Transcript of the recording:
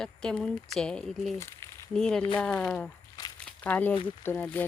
ಅದಕ್ಕೆ ಮುಂಚೆ ಇಲ್ಲಿ ನೀರೆಲ್ಲ ಖಾಲಿಯಾಗಿತ್ತು ನದಿಯಲ್ಲಿ.